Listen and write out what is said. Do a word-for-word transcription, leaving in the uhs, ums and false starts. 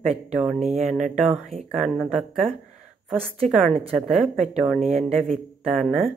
പെറ്റോണിയാണ് കേട്ടോ. ഈ കാണുന്നതൊക്കെ ഫസ്റ്റ് കാണിച്ചത് പെറ്റോണിയന്റെ വിത്താണ്.